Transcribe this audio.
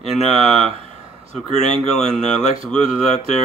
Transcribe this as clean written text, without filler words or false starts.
And so Kurt Angle and Lex Luthor's out there.